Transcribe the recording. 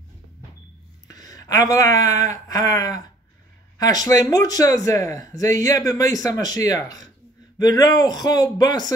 אבל השלמות של זה, זה יהיה בימות המשיח. וראו כל בשר.